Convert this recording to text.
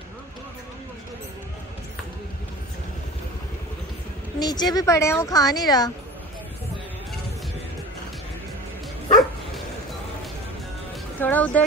नीचे भी पड़े हैं, वो खा नहीं रहा। थोड़ा उधर।